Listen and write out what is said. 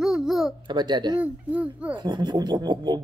How about Dada?